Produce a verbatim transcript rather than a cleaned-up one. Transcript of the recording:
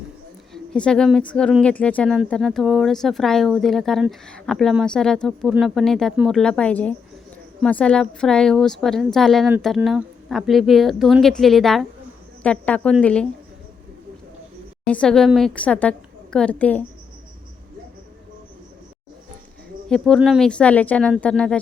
हे सगळं मिक्स करून घेतल्याच्या नंतर ना थोडंसं फ्राय होऊ दिलं, कारण आपला मसाला तो पूर्णपणे त्यात मुरला पाहिजे. मसाला फ्राय होऊसपर्यंत झाल्यानंतर ना आपली बी धुवून घेतलेली डाळ त्यात टाकून दिली. हे सगळं मिक्स आता करते. हे पूर्ण मिक्स झाल्याच्या नंतर ना.